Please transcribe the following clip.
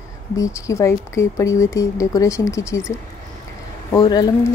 बीच की वाइब के पड़ी हुई थी डेकोरेशन की चीज़ें। और अल्हम्दुलिल्लाह।